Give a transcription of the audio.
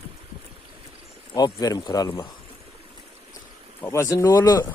Aferin kralıma. Babasının oğlu.